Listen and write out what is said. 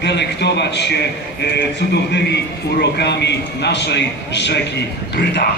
Delektować się cudownymi urokami naszej rzeki Brda.